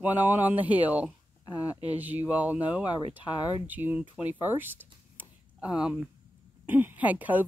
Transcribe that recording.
Going on on the hill. As you all know, I retired June 21st. Had COVID.